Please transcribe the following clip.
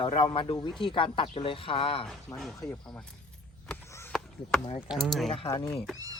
ดี๋ยวเรามาดูวิธีการตัดกันเลยค่ะ มาหนูขยับเข้ามา ขยับเข้ามาใกล้ๆนี่นะคะนี่